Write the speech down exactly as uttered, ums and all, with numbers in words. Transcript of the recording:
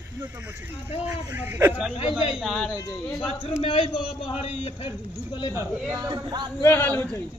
Bathroom में आई बाहर ये फिर ढुकले बाहर उहे हाल हो जाई।